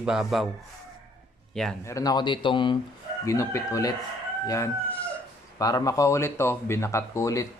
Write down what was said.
Ibabaw. Yan. Meron ako ditong ginupit ulit. Yan. Para makuha ulit to, binakat ko ulit.